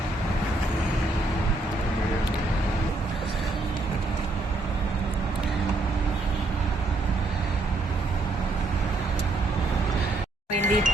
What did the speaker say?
Quindi.